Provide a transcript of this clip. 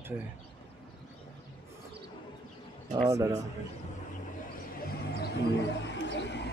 Oh là là.